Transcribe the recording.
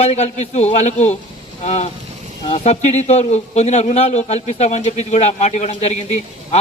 ఉపాధి కల్పిస్తూ వాళ్ళకు సబ్సిడీతో పొందిన రుణాలు కల్పిస్తామని చెప్పేసి కూడా మాట ఇవ్వడం జరిగింది.